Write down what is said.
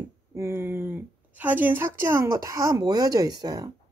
사진 삭제한 거 다 모여져 있어요.